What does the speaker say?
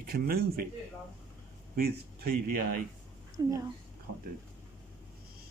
You can move it with PVA. No. Can't do.